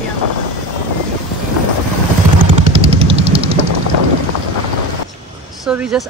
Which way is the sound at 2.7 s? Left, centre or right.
Right.